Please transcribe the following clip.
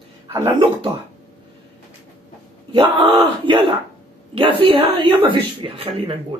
هلا النقطة يا آه يا لا، يا فيها يا ما فيش فيها، خلينا نقول.